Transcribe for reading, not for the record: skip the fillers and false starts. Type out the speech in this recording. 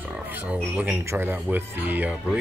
So looking to try that with the burrito.